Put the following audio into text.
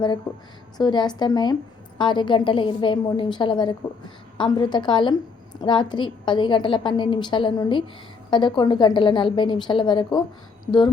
వరకు. సూర్యాస్తమయం 6:23 వరకు. అమృతకాలం రాత్రి 10:12 నుండి 11:40 వరకు.